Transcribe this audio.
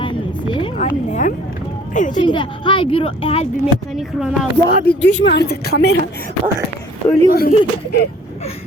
Annesi. Annem. Evet Şimdi hadi. Her bir mekanik Ronaldo. Ya bir düşme artık kamera. Ah, ölüyorum.